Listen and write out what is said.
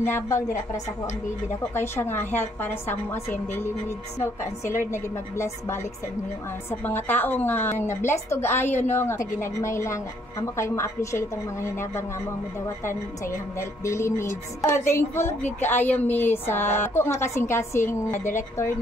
Hinabang dira para sa ako ang baby. Dako kay siya nga help para sa amo sa iyang daily needs. No, ka si Lord na gid mag-bless balik sa inyo, sa mga tao nga na-bless og ayo, no, nga sa ginagmay lang amo kayo ma-appreciate ang mga hinabang nga amo ang madawatan sa iyang daily needs. Thankful gid kaayo mi sa ako nga kasing-kasing director.